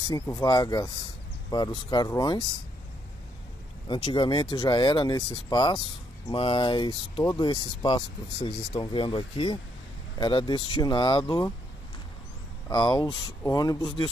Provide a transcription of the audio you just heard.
5 vagas para os carrões. Antigamente já era nesse espaço, mas todo esse espaço que vocês estão vendo aqui era destinado aos ônibus de